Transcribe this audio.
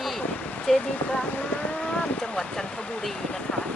เจดีย์กลางน้ำจังหวัดจันทบุรีนะคะ